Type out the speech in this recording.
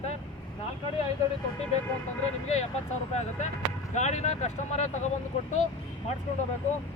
4 ಅಡಿ 5 ಅಡಿ ತೊಟ್ಟಿ ಬೇಕು ಅಂತಂದರೆ ನಿಮಗೆ 70,000 ರೂಪಾಯಿ ಆಗುತ್ತೆ. ಗಾಡಿನ ಕಸ್ಟಮರೇ ತಗೊಬಂದು ಕೊಟ್ಟು ಮಾಡಿಸ್ಕೊಂಡು ಹೋಗ್ಬೇಕು.